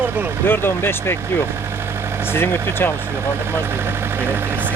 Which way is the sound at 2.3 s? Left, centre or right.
Left.